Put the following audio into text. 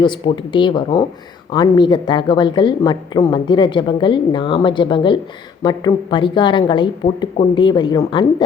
போட்டுக்கிட்டே வரோம். ஆன்மீக தகவல்கள் மற்றும் மந்திர ஜபங்கள், நாம ஜபங்கள் மற்றும் பரிகாரங்களை போட்டுக்கொண்டே வருகிறோம். அந்த